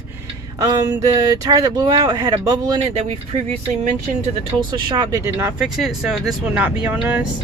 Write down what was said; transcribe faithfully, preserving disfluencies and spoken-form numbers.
Um, the tire that blew out had a bubble in it that we've previously mentioned to the Tulsa shop. They did not fix it, so this will not be on us.